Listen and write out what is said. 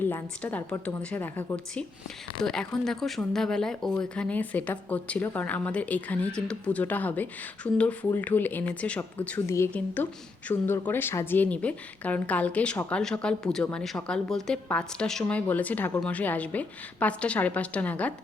লাঞ্চটা, তারপর তোমাদের সাথে দেখা করছি। তো এখন দেখো সন্ধ্যাবেলায় ও এখানে সেট আপ করছিল, কারণ আমাদের এখানেই কিন্তু পুজোটা হবে। সুন্দর ফুল টুল এনেছে, সব কিছু দিয়ে কিন্তু সুন্দর করে সাজিয়ে নিবে, কারণ কালকে সকাল সকাল পুজো, মানে সকাল বলতে 5টার সময় বলেছে ঠাকুরমশাই আসবে, 5টা 5:30 নাগাদ।